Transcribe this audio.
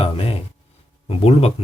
다음에 뭘로 바꾼?